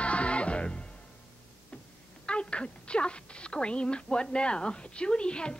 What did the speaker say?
I could just scream. What now? Judy had